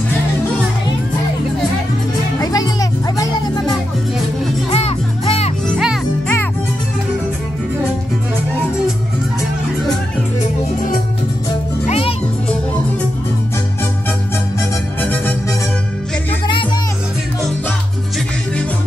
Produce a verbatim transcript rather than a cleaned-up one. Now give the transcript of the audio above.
Ahí báilale, ahí báilale, mamá. ¡Eh, eh, eh, eh! ¡Ey! ¡Que tú grabes!